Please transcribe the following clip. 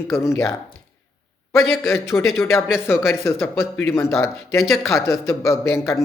करून घ्या. म्हणजे छोटे छोटे आपल्या सहकारी संस्था, पतपिढी म्हणतात, त्यांच्यात खातं असतं बँकांमध्ये.